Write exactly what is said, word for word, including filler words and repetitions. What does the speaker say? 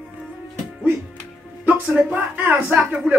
Oui. Donc ce n'est pas un hasard que vous les